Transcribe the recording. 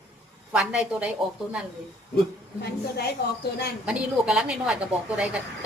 ฝันได้ตัวใดออกตัวนั้นเลย ฝันตัวใดออกตัวนั้น บัดนี้ลูกกำลังน้อยๆก็บอกตัวใดก็